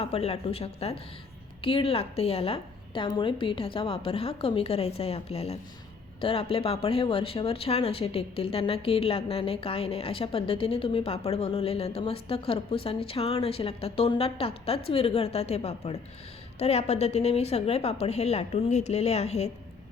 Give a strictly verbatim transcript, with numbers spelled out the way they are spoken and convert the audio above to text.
पापड लाटू शकतात. कीड लागते याला, त्यामुळे पिठाचा वापर हा कमी करायचा आहे आपल्याला. तर आपले पापड हे वर्षभर छान असे टिकतील, त्यांना कीड लागणार नाही, काय नाही. अशा पद्धतीने तुम्ही पापड बनवले ना तर मस्त खरपूस आणि छान असे लागतात, तोंडात टाकताच विरघळतात हे पापड. तर या पद्धतीने मी सगळे पापड हे लाटून घेतलेले आहेत.